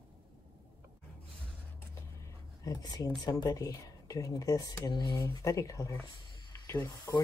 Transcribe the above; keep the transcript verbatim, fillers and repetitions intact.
I've seen somebody doing this in a buddy color, doing a gorgeous.